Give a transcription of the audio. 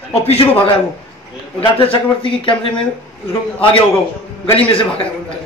और पीछे को भागा है वो। डॉक्टर चक्रवर्ती के कैमरे में आ गया होगा, वो गली में से भागा है।